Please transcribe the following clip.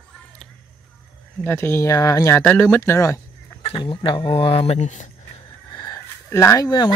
Đây thì ở nhà tới lưới mít nữa rồi. Thì bắt đầu mình lái với ông.